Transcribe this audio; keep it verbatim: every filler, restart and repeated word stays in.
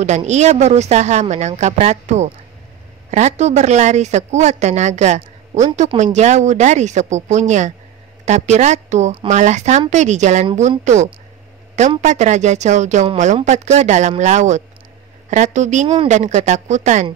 Dan ia berusaha menangkap Ratu. Ratu berlari sekuat tenaga untuk menjauh dari sepupunya. Tapi Ratu malah sampai di jalan buntu, tempat Raja Cheoljong melompat ke dalam laut. Ratu bingung dan ketakutan.